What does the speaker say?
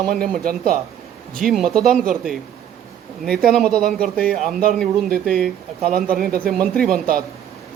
सामान्य जनता जी मतदान करते, नेत्यांना मतदान करते, आमदार निवडून देते, कालांतराने त्याचे मंत्री बनतात.